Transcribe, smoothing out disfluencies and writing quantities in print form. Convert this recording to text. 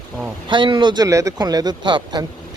파인로즈 레드콘 레드탑.